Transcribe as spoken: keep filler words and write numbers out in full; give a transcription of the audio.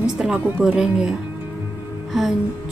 Ini setelah aku goreng ya, hancur.